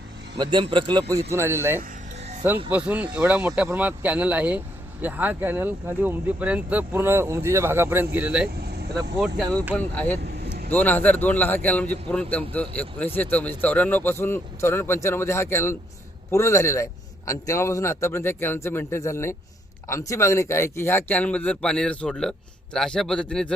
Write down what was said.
मध्यम प्रकल्प इथून आलेला आहे. संघपासून एवढ्या मोठ्या प्रमाणात कॅनल आहे की हा कॅनल खाली उमदीपर्यंत, पूर्ण उमदीच्या भागापर्यंत गेलेला आहे. त्याला पोर्ट कॅनल पण आहेत. 2002ला हा कॅनल म्हणजे पूर्ण 1900 म्हणजे 94पासून 94-95मध्ये हा कॅनल पूर्ण झालेला आहे आणि तेव्हापासून आतापर्यंत या कॅनलचं मेंटेन झालं नाही. आमची मागणी काय आहे की ह्या कॅनलमध्ये जर पाणी जर सोडलं तर अशा पद्धतीने जर.